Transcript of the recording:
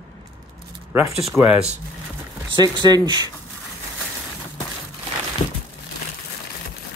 Rafter squares, 6 inch.